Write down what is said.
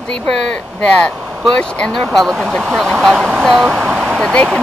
Deeper that Bush and the Republicans are currently causing so that they can